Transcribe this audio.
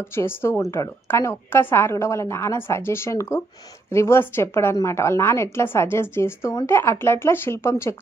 చేస్తూ ఉంటాడు. కానీ ఒక్కసారి కూడా వాళ్ళ నాన్న సజెషన్కు రివర్స్ చెప్పడు అనమాట. వాళ్ళ నాన్న ఎట్లా సజెస్ట్ చేస్తూ ఉంటే అట్లా అట్లా శిల్పం.